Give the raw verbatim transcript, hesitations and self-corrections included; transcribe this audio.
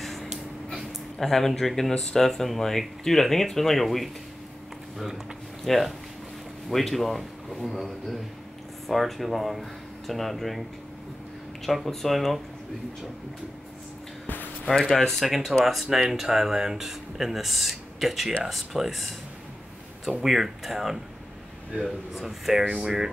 I haven't drinking this stuff in like, dude, I think it's been like a week. Really? Yeah. Way too long. Got one the other day. Far too long to not drink chocolate soy milk. Vegan chocolate. Alright guys, second to last night in Thailand in this sketchy ass place. It's a weird town. Yeah, it's a very weird.